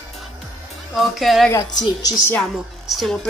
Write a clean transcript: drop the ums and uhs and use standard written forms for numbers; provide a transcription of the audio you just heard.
Ok ragazzi, ci siamo. Stiamo per